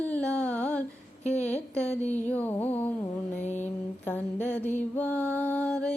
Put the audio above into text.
கேட்டறியோம் உனை கண்டறிவாரை.